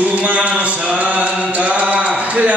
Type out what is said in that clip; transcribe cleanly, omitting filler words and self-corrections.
Mano santa.